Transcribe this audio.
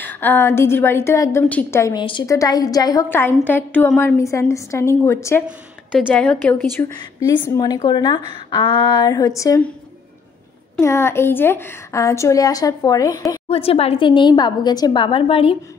দিদির বাড়িতেও একদম ঠিক টাইমে এসেছি। তো তাই যাই হোক, টাইমটা একটু আমার মিসআন্ডারস্ট্যান্ডিং হচ্ছে, তো যাই হোক কেউ কিছু প্লিজ মনে করো না। আর হচ্ছে এই যে চলে আসার পরে হচ্ছে বাড়িতে নেই, বাবু গেছে বাবার বাড়ি।